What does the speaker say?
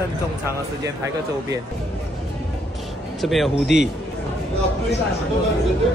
趁中场的时间拍个周边。这边有 hoodie。